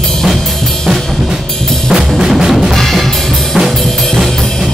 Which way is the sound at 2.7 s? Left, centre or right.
Centre.